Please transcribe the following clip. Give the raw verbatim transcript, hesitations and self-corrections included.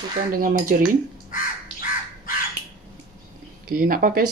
Bukan dengan margarin. Okey, nak pakai.